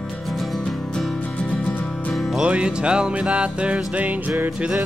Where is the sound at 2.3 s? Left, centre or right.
Centre.